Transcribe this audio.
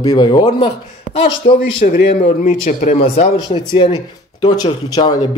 Dobivaju odmah, a što više vrijeme odmiče prema završnoj cijeni, to će otključavanje